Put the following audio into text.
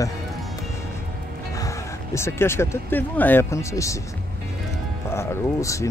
Esse aqui acho que até teve uma época, não sei se parou, se